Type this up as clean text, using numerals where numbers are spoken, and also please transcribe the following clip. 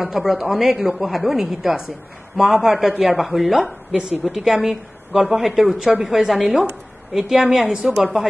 গ্ৰন্থবোৰত অনেক লোকসাধু নিহিত আছে। মহাভাৰতত ইয়াৰ বাহুল্য বেছি। গতিকে আমি গল্প সাহিত্যৰ উৎসৰ বিষয়ে জানিলোঁ। এতিয়া আমি আহিছোঁ গল্প।